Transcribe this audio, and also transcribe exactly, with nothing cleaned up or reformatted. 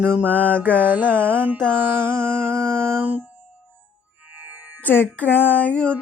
మాగలాంతాం చక్రాయుధ.